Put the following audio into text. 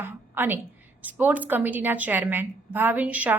અને સ્પોર્ટ્સ કમિટીના ચેરમેન ભાવિન શાહ.